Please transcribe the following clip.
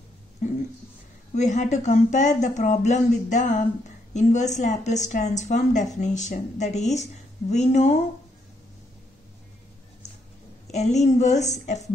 We have to compare the problem with the inverse Laplace transform definition. That is, we know L inverse f.